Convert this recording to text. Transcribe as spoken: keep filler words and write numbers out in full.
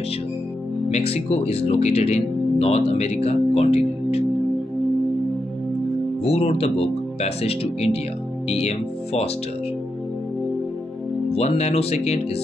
Mexico is located in North America continent. Who wrote the book Passage to India? E M Forster. One nanosecond is